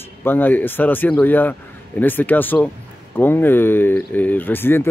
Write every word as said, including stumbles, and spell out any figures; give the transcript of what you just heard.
Van a estar haciendo ya, en este caso, con eh, eh, residentes.